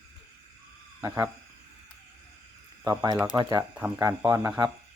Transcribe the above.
นะครับ ต่อไปเราก็จะทำการป้อนนะครับ